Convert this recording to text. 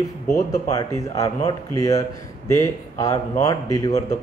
If both the parties are not clear, they are not deliver the.